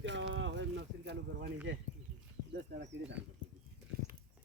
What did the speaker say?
હવે નર્સરી ચાલુ કરવાની છે. 10 દાડા કીડે ચાલુ કરવાની.